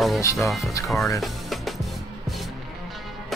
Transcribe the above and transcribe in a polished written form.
Marvel stuff that's carded.